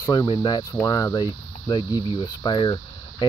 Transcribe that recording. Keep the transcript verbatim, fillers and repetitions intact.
Assuming that's why they, they give you a spare.